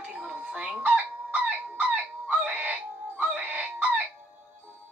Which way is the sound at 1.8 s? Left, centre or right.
Right.